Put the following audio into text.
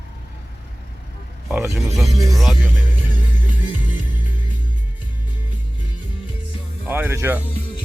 Aracımızın radyo mevcut. Ayrıca